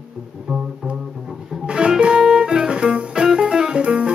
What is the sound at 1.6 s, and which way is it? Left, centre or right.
Music, right.